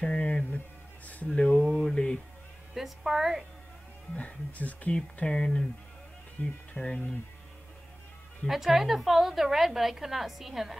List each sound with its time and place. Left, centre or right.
0.0 s speech: centre
1.7 s mantra: centre
2.7 s a woman's voice: centre
4.2 s speech: left
4.9 s speech: centre
8.5 s a woman's voice: centre